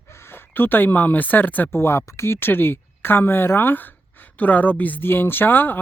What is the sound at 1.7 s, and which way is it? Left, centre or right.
Speech, left.